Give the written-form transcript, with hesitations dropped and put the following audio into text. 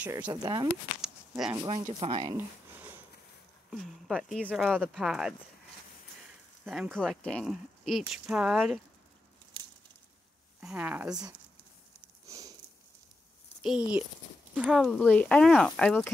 Pictures of them that I'm going to find. But these are all the pods that I'm collecting. Each pod has a probably, I don't know, I will.